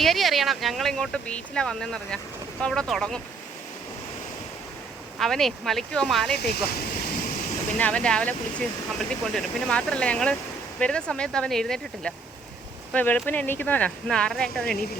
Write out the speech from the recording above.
ശരി അറിയണം ഞങ്ങളിങ്ങോട്ട് ബീച്ചിലാണ് വന്നതെന്ന് പറഞ്ഞാൽ അപ്പോൾ അവിടെ തുടങ്ങും. അവനെ മലയ്ക്ക് പോകാൻ മാല ഇട്ടേക്കുവാ. പിന്നെ അവൻ രാവിലെ കുളിച്ച് അമ്പലത്തിൽ പോകേണ്ടി വരും. പിന്നെ മാത്രമല്ല ഞങ്ങൾ വരുന്ന സമയത്ത് അവൻ എഴുന്നേറ്റിട്ടില്ല. അപ്പോൾ വെളുപ്പിനെ എണീക്കുന്നവനാ. ഇന്ന് 6:30 ആയിട്ട് അവൻ എണീറ്റില്ല.